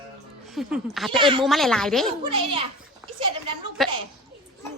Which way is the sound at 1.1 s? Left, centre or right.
Centre.